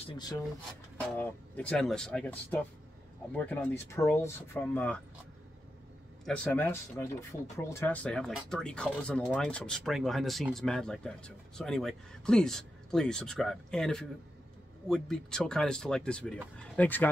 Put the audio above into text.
Soon. It's endless. I got stuff. I'm working on these pearls from SMS. I'm going to do a full pearl test. They have like 30 colors on the line, so I'm spraying behind the scenes mad like that too. So anyway, please, please subscribe. And if you would be so kind as to like this video. Thanks, guys.